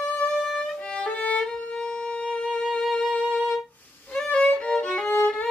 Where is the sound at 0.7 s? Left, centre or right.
Centre.